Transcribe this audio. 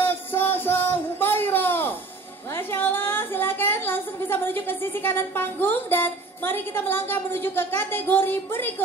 Sasa Humaira. Masya Allah, silakan langsung bisa menuju ke sisi kanan panggung dan mari kita melangkah menuju ke kategori berikutnya.